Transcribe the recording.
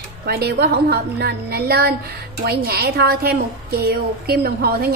Và đều có hỗn hợp nền này lên, quậy nhẹ thôi, theo một chiều kim đồng hồ thôi.